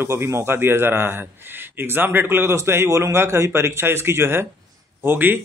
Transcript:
को भी मौका दिया जा रहा है। एग्जाम डेट को लेकर दोस्तों यही बोलूँगा कि अभी परीक्षा इसकी जो है होगी।